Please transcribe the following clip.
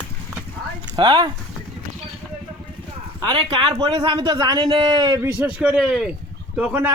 হ্যাঁ, আরে কার পড়েছে আমি তো জানি নে, বিশেষ করে তখন।